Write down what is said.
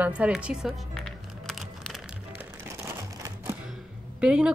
Lanzar hechizos. Pero hay una